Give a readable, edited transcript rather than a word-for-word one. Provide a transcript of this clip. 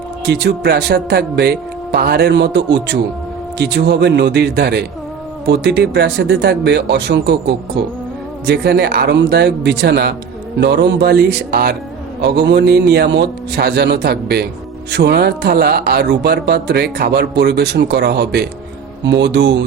কিছু প্রাসাদ থাকবে পাহাড়ের মতো উঁচু, কিছু হবে নদীর ধারে। প্রতিটি প্রাসাদে থাকবে অসংখ্য কক্ষ, যেখানে আরামদায়ক বিছানা, নরম বালিশ আর অগমনী নিয়ামত সাজানো থাকবে। সোনার থালা আর রূপার পাত্রে খাবার পরিবেশন করা হবে। মধু,